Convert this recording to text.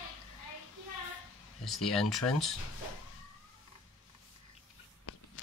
Here's the entrance.